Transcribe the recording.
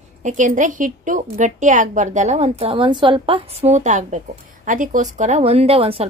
ಯಾಕೆಂದರೆ ಹಿಟ್ಟು ಗಟ್ಟಿ ಆಗಬಾರ್ದಲ್ಲ, ಒಂದು ಸ್ವಲ್ಪ ಸ್ಮೂತ್ ಆಗಬೇಕು. ಅದಕ್ಕೋಸ್ಕರ ಒಂದೇ ಒಂದು ಸ್ವಲ್ಪ.